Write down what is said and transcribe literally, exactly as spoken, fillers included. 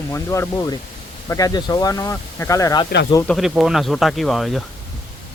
મંદવાડ બહુ રે. બાકી આજે સવારનો ને કાલે રાત્રે જોવ તો ખરી પવનના ઝોટા કેવા આવે છે.